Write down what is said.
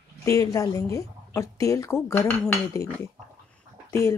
तेल डालेंगे और तेल को गर्म होने देंगे। तेल।